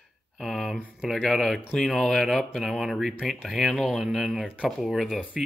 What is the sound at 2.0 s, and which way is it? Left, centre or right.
Speech, centre.